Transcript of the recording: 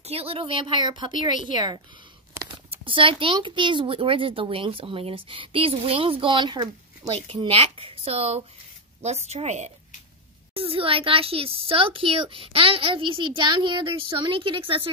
Cute little vampire puppy right here. So I think these, where did the wings? Oh my goodness. These wings go on her, like, neck. So let's try it. This is who I got. She is so cute. And if you see down here, there's so many cute accessories.